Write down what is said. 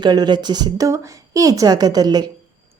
ರಚಿಸಿದ್ದು ಈ ಜಾಗದಲ್ಲೇ.